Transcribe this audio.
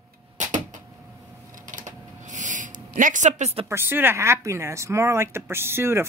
Next up is The Pursuit of Happyness. More like The Pursuit of